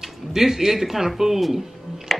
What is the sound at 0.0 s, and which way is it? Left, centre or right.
Speech, centre.